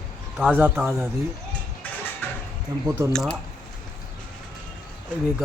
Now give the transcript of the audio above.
తాజా తాజాది తెంపుతున్నా. ఇవి.